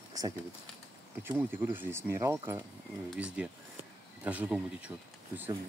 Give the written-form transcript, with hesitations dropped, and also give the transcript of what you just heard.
Кстати, вот почему я тебе говорю, что здесь минералка везде, даже дома течет. То есть